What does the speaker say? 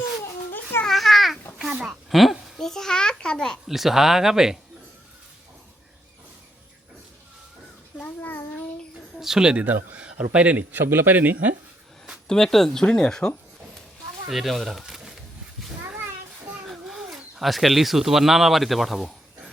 হুম, লিচু হা হা খাবে। ছুলে দি, দাঁড়াও, আর পাইরে নি, সবগুলো পাইরে নি। হ্যাঁ, তুমি একটা ঝুড়ি নিয়ে আসো, এটা আমাদের রাখো। আজকে লিচু তোমার নানা বাড়িতে পাঠাবো।